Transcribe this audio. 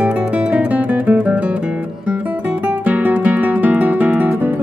(no speech)